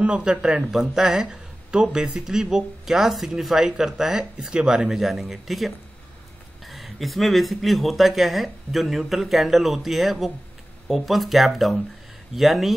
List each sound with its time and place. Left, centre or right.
0.0 s a man's voice: centre
0.7 s speech: centre
4.9 s speech: centre